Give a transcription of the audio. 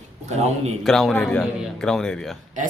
Crown area. Crown area.